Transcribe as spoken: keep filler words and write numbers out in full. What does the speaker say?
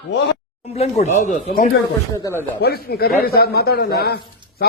Complaint ಕೊಡಿ. ಹೌದು, complaint ಪ್ರಶ್ನೆ ಐತಲ್ಲ ಇದು. ಪೊಲೀಸ್ ಕರೀರಿ ಸರ್, ಮಾತಾಡೋಣ.